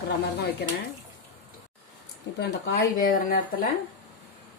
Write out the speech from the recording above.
மாதிரி தான் வைக்கிறேன். இப்போ அந்த காய் வேகிற நேரத்தில்.